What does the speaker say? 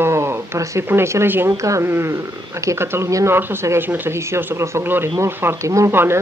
Per fer conèixer a la gent que aquí a Catalunya Nord se segueix una tradició sobre el folklore molt forta i molt bona.